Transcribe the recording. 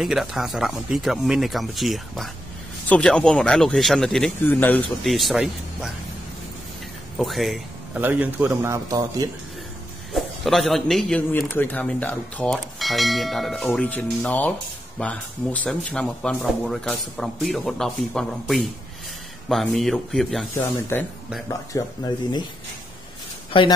នេះគេដាក់ថាសារមន្ទីរគ្រាប់មីននៅកម្ពុជាបាទសូមបញ្ជាក់បងប្អូនមកដែរ location នៅទីនេះគឺនៅបន្ទាយស្រីបាទ OK ឥឡូវយើងធ្វើដំណើរបន្តទៀតទៅដល់ចំណុចនេះយើងមានឃើញថាមានដាក់រូបថតហើយមានដាក់ original បាទ Museum ឆ្នាំ1997រហូតដល់2007បាទមានរូបភាពយ៉ាងច្រើនមែនទែនដែលដក់ជាប់នៅទីនេះហើយ។